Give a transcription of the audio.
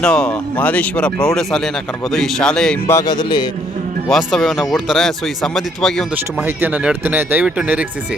ಇನ್ನು ಮಹದೇಶ್ವರ ಪ್ರೌಢಶಾಲೆಯನ್ನು ಕಾಣ್ಬೋದು. ಈ ಶಾಲೆಯ ಹಿಂಭಾಗದಲ್ಲಿ ವಾಸ್ತವ್ಯವನ್ನು ಹೂಡ್ತಾರೆ. ಸೊ ಈ ಸಂಬಂಧಿತವಾಗಿ ಒಂದಷ್ಟು ಮಾಹಿತಿಯನ್ನು ನೀಡ್ತೇನೆ, ದಯವಿಟ್ಟು ನಿರೀಕ್ಷಿಸಿ.